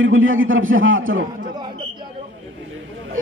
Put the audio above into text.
गुलिया की तरफ से। हाँ चलो।